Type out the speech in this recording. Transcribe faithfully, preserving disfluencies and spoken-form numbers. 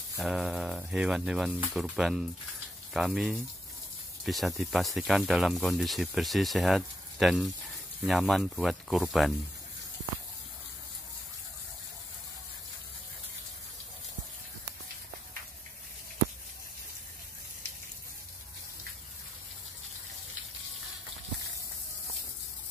Hewan-hewan kurban kami bisa dipastikan dalam kondisi bersih, sehat, dan nyaman buat kurban.